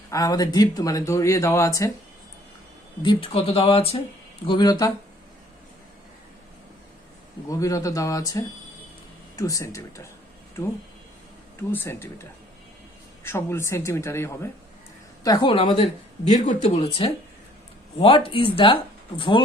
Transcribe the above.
আর আমাদের ডিপথ মানে ইয়ে দেওয়া আছে, ডিপথ কত দেওয়া আছে? গভীরতা, গভীরতা দেওয়া আছে 2 centimetre, 2 centimetre। সবগুলো সেন্টিমিটারই হবে। তো এখন আমাদের বের করতে বলেছে, what is the